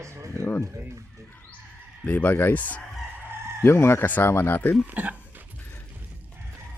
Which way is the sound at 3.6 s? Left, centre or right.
Left.